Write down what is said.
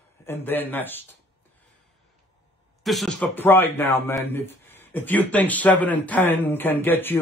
in their nest. This is for pride now, man. If you think 7-10 can get you